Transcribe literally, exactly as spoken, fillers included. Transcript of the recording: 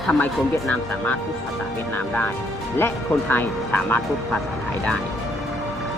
ทำไมคนเวียดนามสามารถพูดภาษาเวียดนามได้ และคนไทยสามารถพูดภาษาไทยได้?